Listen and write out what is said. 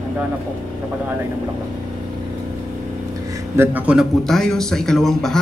Handa na po sa pag-aalay ng bulaklak. Dadako na po tayo sa ikalawang bahagi.